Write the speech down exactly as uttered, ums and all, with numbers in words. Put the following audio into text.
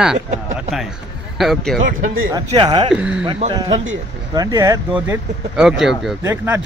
हाँ, उतना ही। Okay okay. ठंडी है। अच्छा है, बट ठंडी है। ठंडी है दो दिन। Okay okay okay. देखना।